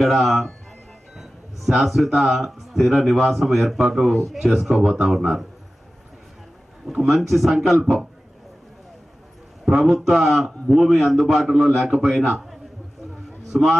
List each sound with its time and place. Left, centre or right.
0.0 s a man's voice: centre
5.0 s a man's voice: centre
7.0 s a man's voice: centre
9.8 s a man's voice: centre
13.5 s a man's voice: centre